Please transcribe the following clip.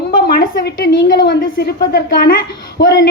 ரொம்ப மனசை விட்டு நீங்களும் வந்து சிரிப்பதற்கான ஒரு.